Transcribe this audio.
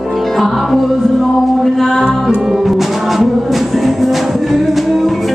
I was alone and I was in the pool.